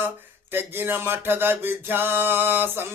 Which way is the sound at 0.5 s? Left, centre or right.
Right.